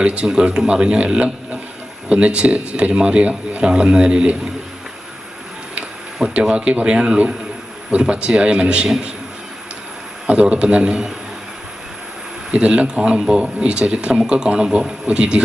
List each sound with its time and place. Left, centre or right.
0.0 s a man's voice: right
6.2 s a man's voice: centre
10.2 s a man's voice: right
12.5 s a man's voice: right